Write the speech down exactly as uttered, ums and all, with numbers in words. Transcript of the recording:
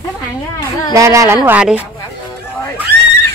Ra ra lãnh quà đi.